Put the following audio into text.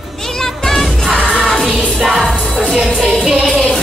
De la tarde. Amistad, por siempre.